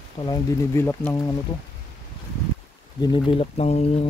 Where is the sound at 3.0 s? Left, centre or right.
Left.